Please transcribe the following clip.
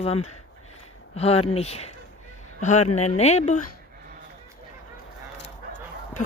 Вам гарне небо.